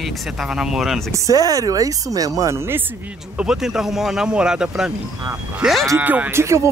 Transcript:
Que você tava namorando, você Sério? É isso mesmo, mano. Nesse vídeo eu vou tentar arrumar uma namorada pra mim. Rapaz, Que que eu vou